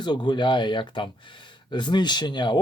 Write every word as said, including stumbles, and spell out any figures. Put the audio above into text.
Гуляє, як там знищення.